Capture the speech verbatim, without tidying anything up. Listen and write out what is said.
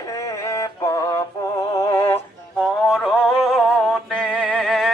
পাবো মরণে।